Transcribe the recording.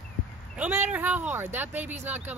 No matter how hard, that baby's not coming.